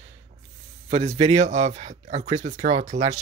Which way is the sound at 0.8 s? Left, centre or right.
Right.